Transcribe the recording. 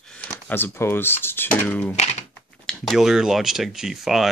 as opposed to the older Logitech G5.